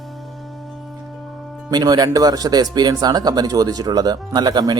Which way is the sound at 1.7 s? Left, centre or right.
Centre.